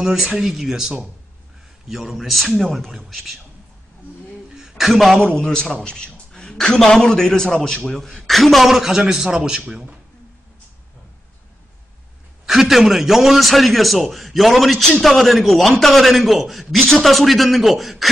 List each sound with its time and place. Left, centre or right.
0.0 s a man's voice: centre
4.6 s a sound: centre
5.4 s a man's voice: centre
12.4 s a man's voice: centre